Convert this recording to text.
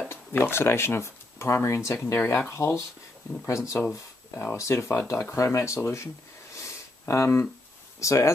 The oxidation of primary and secondary alcohols in the presence of our acidified dichromate solution. So as